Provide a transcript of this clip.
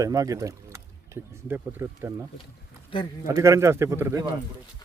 आहे, मागित आहे. ठीक आहे, दे पत्र त्यांना, अधिकाऱ्यांच्या हस्ते पत्र दे.